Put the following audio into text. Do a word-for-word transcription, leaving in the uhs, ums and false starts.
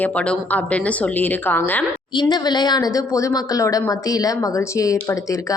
படும் அப்படின்னு சொல்லியிருக்காங்க. இந்த விலையானது பொதுமக்களோட மத்தியில் மகிழ்ச்சியை ஏற்படுத்தியிருக்கு.